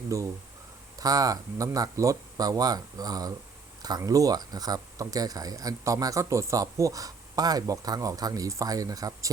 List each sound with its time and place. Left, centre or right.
0.1 s speech: right
0.9 s speech: right